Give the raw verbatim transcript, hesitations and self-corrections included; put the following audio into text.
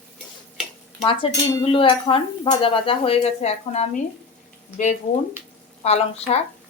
মাছের ডিমগুলো এখন ভাজা ভাজা হয়ে গেছে। এখন আমি বেগুন, পালং শাক।